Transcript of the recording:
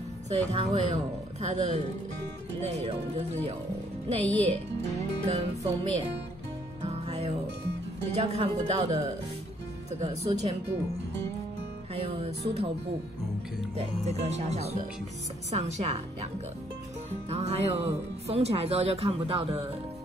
所以它会有它的内容，就是有内页跟封面，然后还有比较看不到的这个书签布，还有书头布。 对，这个小小的上下两个，然后还有封起来之后就看不到的。